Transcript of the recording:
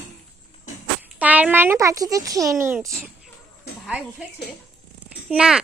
তার মানে পাখিতে খেয়ে নিয়েছে। ভাই উঠেছে? না।